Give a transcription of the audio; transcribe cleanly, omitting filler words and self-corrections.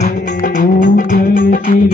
Om Jai Shri.